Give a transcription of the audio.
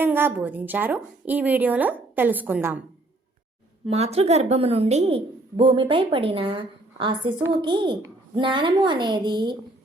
విధంగా బోధించారో ఈ వీడియోలో తెలుసుకుందాం. మాతృగర్భము నుండి భూమిపై పడిన ఆ శిశువుకి జ్ఞానము అనేది.